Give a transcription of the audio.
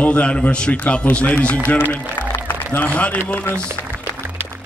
All the anniversary couples, ladies and gentlemen, the honeymooners.